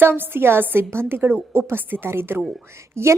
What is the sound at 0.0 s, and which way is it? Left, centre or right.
A woman's voice, right.